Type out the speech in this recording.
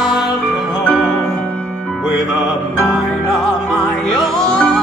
I'll come home with a mind of my own.